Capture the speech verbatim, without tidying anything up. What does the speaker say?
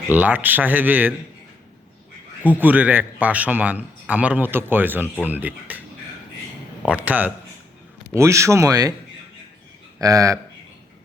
লাট সাহেবের কুকুরের এক পা সমান আমার মতো কয়জন পণ্ডিত। অর্থাৎ ওই সময়ে।